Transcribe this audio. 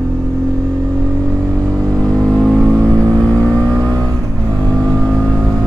(no speech)